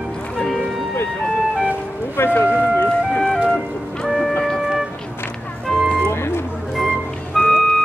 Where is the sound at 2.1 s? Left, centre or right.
Left.